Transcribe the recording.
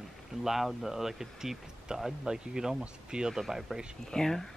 Loud, like a deep thud, like you could almost feel the vibration from it.